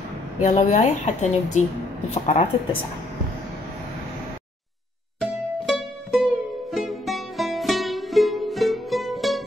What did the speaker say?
يلا وياي حتى نبدي الفقرات التسعة.